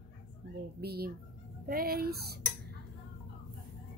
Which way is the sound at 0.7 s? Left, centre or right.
Right.